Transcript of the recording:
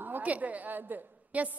Okay. అదే. Yes.